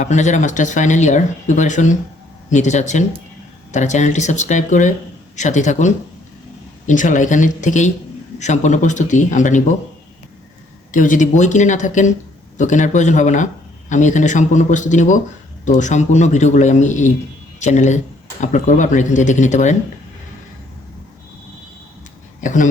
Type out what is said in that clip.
আপনারা যারা masters final year preparation নিতে চাচ্ছেন, তারা চ্যানেলটি সাবস্ক্রাইব করে সাথে থাকুন। ইনশাল্লাহ এখানে থেকেই সম্পূর্ণ প্রস্তুতি আমরা নিব। কেউ যদি বই কিনে না থাকেন তো কেনার প্রয়োজন হবে না, আমি এখানে সম্পূর্ণ প্রস্তুতি নিব। তো সম্পূর্ণ ভিডিওগুলো আমি এই চ্যানেলে আপলোড করবো, আপনারা এখান থেকে দেখে নিতে পারেন। এখন আমি